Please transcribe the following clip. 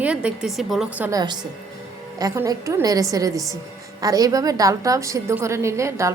দেখতেছি বলক চলে আসছে। এখন একটু নেড়ে ছেড়ে দিছি। আর এইভাবে ডালটা সিদ্ধ করে নিলে ডাল।